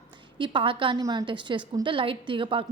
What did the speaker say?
ఈ పాకాన్ని మనం టెస్ట్ చేసుకుంటే లైట్ తీగ పాకం.